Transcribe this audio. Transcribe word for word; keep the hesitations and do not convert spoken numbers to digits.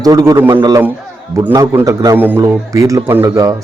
దొడుగురు మండలం బుడ్నాకుంట గ్రామంలో పీర్ల పండుగ.